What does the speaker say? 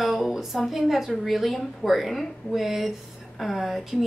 So something that's really important with community.